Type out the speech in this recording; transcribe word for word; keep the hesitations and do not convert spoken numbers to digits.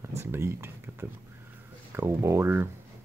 That's neat. Got the gold border.